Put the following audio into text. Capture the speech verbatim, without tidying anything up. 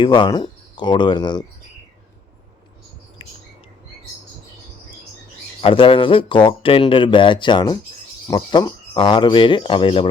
ആണ് കോഡ് വരുന്നത്. അടുത്ത വരുന്നത് കോക്ടെയിലിന്റെ ഒരു ബാച്ചാണ്. മൊത്തം ആറ് പേര് അവൈലബിൾ.